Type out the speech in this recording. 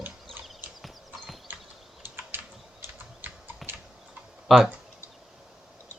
Bak.